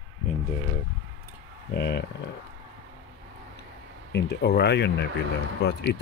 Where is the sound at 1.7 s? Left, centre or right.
Left.